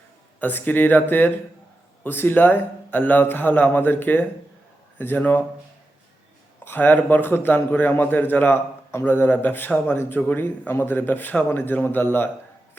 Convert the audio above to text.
আজকের এই রাতের উসিলায় আল্লাহ তাআলা আমাদেরকে যেন খায়ার বরকত দান করে। আমরা যারা ব্যবসা বাণিজ্য করি, আমাদের ব্যবসা বাণিজ্যের মধ্যে আল্লাহ।